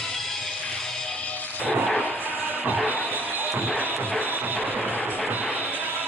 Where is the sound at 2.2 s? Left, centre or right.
Right.